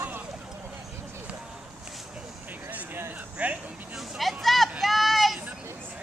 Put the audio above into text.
Ready? Heads up, guys!